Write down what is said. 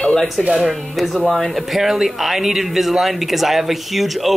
Alexa got her Invisalign. Apparently, I need Invisalign because I have a huge